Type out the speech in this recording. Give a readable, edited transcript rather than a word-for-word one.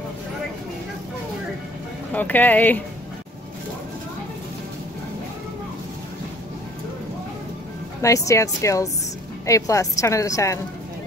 Okay. Nice dance skills. A plus, 10 out of 10.